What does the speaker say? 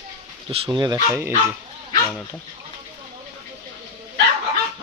একটু শুঙে দেখাই, এই যে ডানাটা।